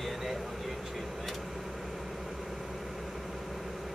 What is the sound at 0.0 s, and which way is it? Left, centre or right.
Vehicle, centre.